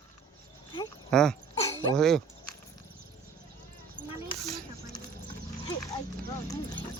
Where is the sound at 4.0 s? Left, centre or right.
Centre.